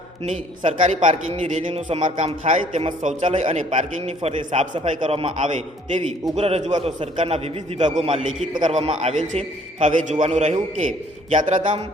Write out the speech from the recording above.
ની સરકારી પાર્કિંગની રેલિંગનું સમારકામ થાય તેમજ શૌચાલય અને પાર્કિંગની ફરતે સાફ સફાઈ કરવામાં આવે તેવી ઉગ્ર રજૂઆતો સરકારના વિવિધ વિભાગોમાં લેખિત કરવામાં આવેલ છે. હવે જોવાનું રહ્યું કે યાત્રાધામ.